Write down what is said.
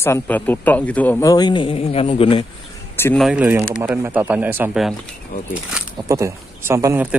San batu tok gitu, Om. Oh, ini kan nggone Cina lho yang kemarin meh tak tanya sampean. Oke. Apa tuh ya? Sampean ngerti?